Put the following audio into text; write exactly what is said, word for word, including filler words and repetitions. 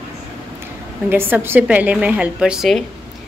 मैं सबसे पहले मैं हेल्पर से।